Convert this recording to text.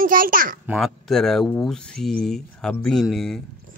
சொல்லிட்டான். மாத்திரை, ஊசி அப்படின்னு.